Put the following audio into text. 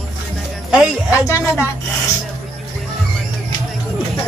Ay, Atyan na da.